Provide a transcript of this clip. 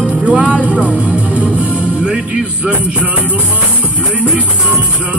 Più alto. Ladies and gentlemen, ladies and gentlemen.